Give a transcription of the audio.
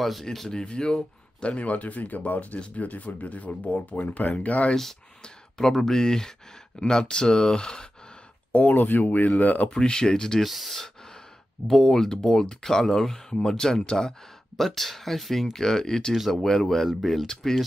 Was its review. Tell me what you think about this beautiful, beautiful ballpoint pen, guys. Probably not all of you will appreciate this bold, bold color, magenta, but I think it is a well, well built piece.